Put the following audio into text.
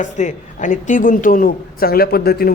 असते आणि ती गुंतवणूक चांगल्या पद्धतीने.